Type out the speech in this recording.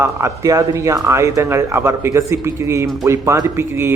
അത്യാധുനിക ആയുധങ്ങൾ അവർ വികസിപ്പിക്കുകയും ഉൽപ്പാദിപ്പിക്കുകയും.